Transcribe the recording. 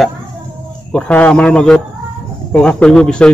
কথা আমাৰ মাজত প্ৰকাশ কৰিব বিচাৰিছোঁ।